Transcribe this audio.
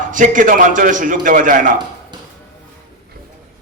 শিক্ষিত মানুষের সুযোগ দেওয়া যায় না।